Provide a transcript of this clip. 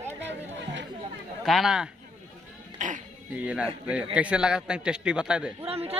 काना ये ना कैसे लगा टेस्टी बता दे। पूरा मीठा।